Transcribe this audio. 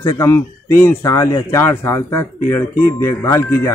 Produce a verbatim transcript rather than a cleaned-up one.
से कम तीन साल या चार साल तक पेड़ की देखभाल की जाए।